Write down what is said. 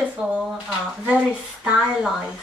Beautiful, very stylized.